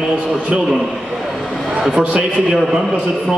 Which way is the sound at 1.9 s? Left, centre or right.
Centre.